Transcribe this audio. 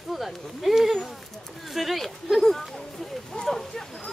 そうだね。するや。